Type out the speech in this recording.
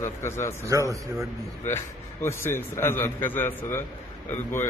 Отказаться. Жалостливо бить. Да. Лучше им сразу отказаться, да, от боя.